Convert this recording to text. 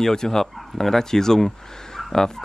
Nhiều trường hợp là người ta chỉ dùng.